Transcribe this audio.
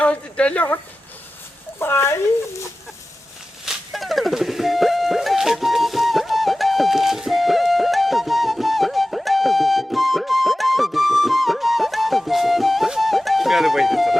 Dialogue. ভাই। তুমি আরে ভাই।